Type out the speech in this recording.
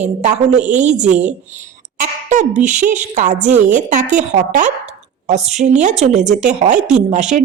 তা হলো এই যে, একটা বিশেষ কাজে তাকে হঠাৎ অস্ট্রেলিয়া চলে যেতে হয় 3 মাসের।